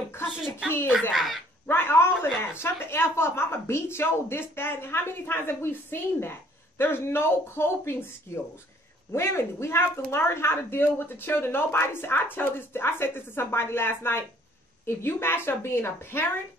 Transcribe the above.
Cussing the kids out. Right? All of that. Shut the F up. I'ma beat your this, that. And how many times have we seen that? There's no coping skills. Women, we have to learn how to deal with the children. Nobody said, I said this to somebody last night. If you match up being a parent